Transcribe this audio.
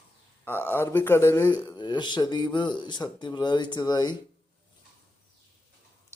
അറബിക്കടലിൽ ലക്ഷദ്വീപ് ശക്തി പ്രാപിച്ചതായി.